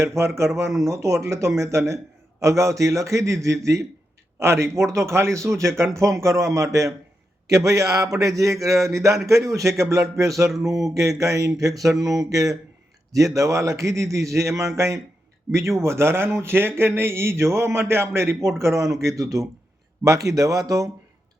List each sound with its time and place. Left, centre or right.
0.0 s a man's voice: right